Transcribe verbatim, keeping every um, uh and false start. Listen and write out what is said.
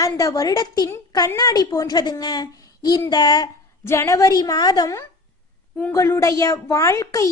அந்த வருடத்தின் கண்ணாடி போன்றதுங்க. இந்த ஜனவரி மாதம் உங்களுடைய வாழ்க்கை.